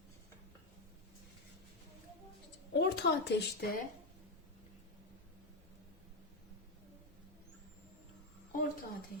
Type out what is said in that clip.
Orta ateşte.